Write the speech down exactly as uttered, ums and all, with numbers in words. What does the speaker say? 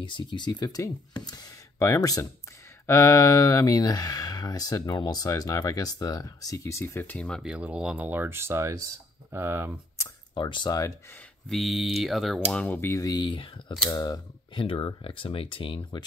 C Q C fifteen by Emerson. Uh, I mean, I said normal size knife. I guess the C Q C fifteen might be a little on the large size, um, large side. The other one will be the, the Hinderer X M eighteen, which